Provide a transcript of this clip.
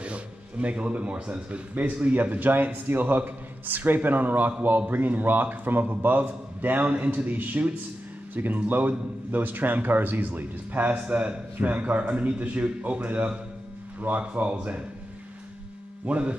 It'll make a little bit more sense, but basically you have the giant steel hook scraping on a rock wall, bringing rock from up above down into these chutes so you can load those tram cars easily. Just pass that tram car underneath the chute, open it up, rock falls in. One of the